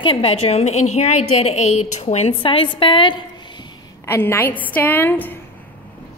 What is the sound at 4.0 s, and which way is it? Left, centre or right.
A woman's voice, left.